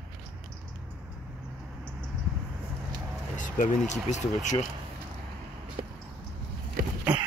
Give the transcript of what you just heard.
Elle est super bien équipée cette voiture.